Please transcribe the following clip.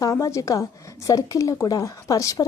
సామాజిక సర్కిల్లో కూడా పరస్పర.